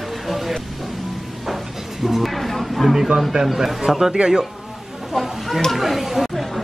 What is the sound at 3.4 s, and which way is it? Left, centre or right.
A man's voice, centre.